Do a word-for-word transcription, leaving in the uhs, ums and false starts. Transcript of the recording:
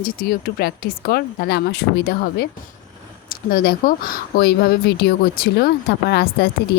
যে তুইও একটু প্র্যাকটিস কর, তাহলে আমার সুবিধা হবে। তো দেখো, ও এইভাবে ভিডিও করছিলো। তারপর আস্তে আস্তে।